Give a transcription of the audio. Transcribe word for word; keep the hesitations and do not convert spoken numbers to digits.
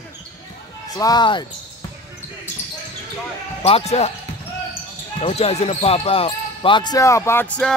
Slide. Box out. Watch out, he's gonna pop out. Box out, box out.